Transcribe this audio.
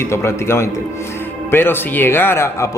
Prácticamente. Pero si llegara a